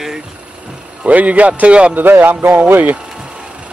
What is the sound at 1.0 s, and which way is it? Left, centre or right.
Speech, right.